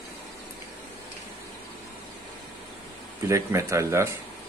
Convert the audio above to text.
Black metaller.